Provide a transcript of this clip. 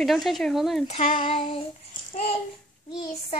Don't touch her. Hold on. Lisa.